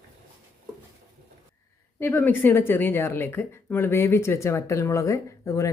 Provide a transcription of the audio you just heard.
ഇനിയിപ്പോൾ മിക്സിയുടെ ചെറിയ ജാറിലേക്ക് നമ്മൾ വേവിച്ച് വെച്ച വറ്റൽമുളക്, അതുപോലെ.